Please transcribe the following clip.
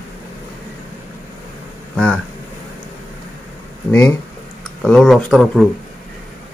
Nah, ini telur lobster bro.